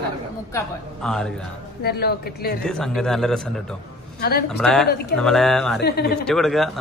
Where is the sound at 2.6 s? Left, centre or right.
Centre.